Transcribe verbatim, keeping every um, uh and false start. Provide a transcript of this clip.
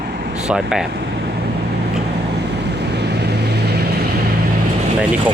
ซอยแปด ในนิคม